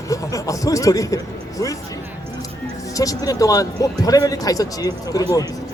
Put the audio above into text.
아, 토이스토리. 뭐였지? 2019년 동안 뭐 별의별 일 다 있었지. 그리고.